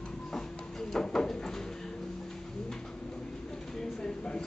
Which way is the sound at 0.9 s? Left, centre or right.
Centre.